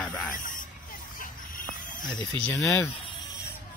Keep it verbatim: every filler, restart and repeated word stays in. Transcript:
بعد. هذه في جنيف.